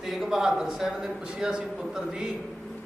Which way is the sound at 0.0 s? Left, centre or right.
Centre.